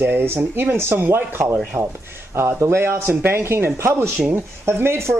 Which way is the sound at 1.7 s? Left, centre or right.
Right.